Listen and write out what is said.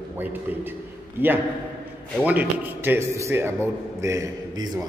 White paint. Yeah, I wanted to say about this one.